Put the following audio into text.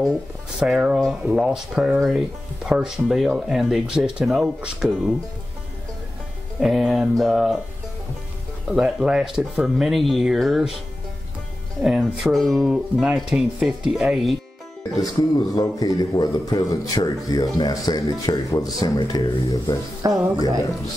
Hope, Farah, Lost Prairie, Personville, and the existing Oak School. And that lasted for many years and through 1958. The school is located where the present church is now, Sandy Church, where the cemetery is. Oh, okay. Yeah, that was